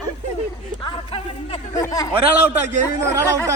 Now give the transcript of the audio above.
ഒരാൾ ഔട്ടായി ഗെയിമിൽ നിന്ന്, ഒരാൾ ഔട്ടായി.